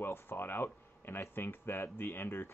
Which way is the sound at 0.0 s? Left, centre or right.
Left.